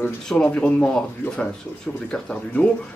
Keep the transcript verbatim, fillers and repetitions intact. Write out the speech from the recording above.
Sur l'environnement, enfin sur, sur des cartes Arduino.